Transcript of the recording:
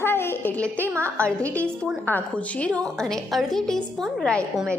થાય એટલે તેમાં અડધી ટીસ્પૂન આખું જીરું અને અડધી ટીસ્પૂન રાઈ ઉમેરી.